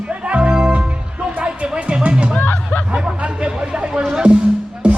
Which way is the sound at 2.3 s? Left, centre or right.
Left.